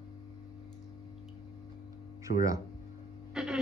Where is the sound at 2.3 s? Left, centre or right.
Left.